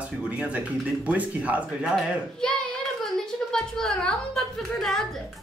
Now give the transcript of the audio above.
As figurinhas é que depois que rasga já era. Já era, mano. A gente não pode falar nada, não pode fazer nada.